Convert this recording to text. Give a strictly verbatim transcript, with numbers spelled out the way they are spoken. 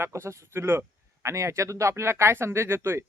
कसं सुचलं आणि ह्याच्यातून तो आपल्याला काय संदेश देतोय.